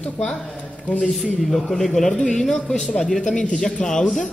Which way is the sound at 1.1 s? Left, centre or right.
Centre.